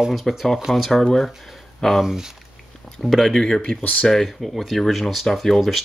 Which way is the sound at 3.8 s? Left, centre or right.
Left.